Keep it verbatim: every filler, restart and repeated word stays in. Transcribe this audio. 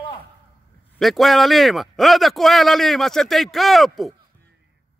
Vem com ela, Lima. Anda com ela, Lima. Você tem campo.